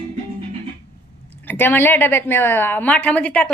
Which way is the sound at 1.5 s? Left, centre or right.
Centre.